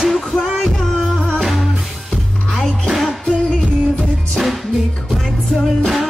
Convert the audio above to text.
To cry on. I can't believe it took me quite so long.